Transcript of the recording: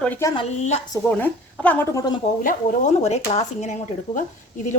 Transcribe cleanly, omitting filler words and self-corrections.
ഒഴിക്കാൻ നല്ല സുഖമാണ്. അപ്പോൾ അങ്ങോട്ടും ഇങ്ങോട്ടൊന്നും പോകില്ല. ഓരോന്നും ഒരേ ഗ്ലാസ് ഇങ്ങനെ അങ്ങോട്ട് എടുക്കുക.